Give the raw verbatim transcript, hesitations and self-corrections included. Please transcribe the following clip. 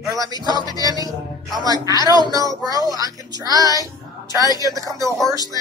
Or let me talk to Danny? I'm like, I don't know, bro. I can try. Try to get him to come to a Horseland.